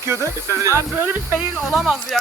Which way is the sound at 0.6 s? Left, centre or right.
Right.